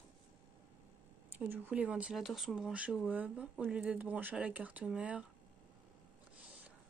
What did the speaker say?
Et du coup, les ventilateurs sont branchés au hub au lieu d'être branchés à la carte mère.